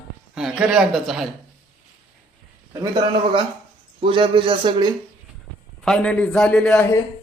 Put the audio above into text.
हां, खरे एकदाच आहे. तर मित्रांनो बघा, पूजा बिजा सगळी फायनली झालेली आहे.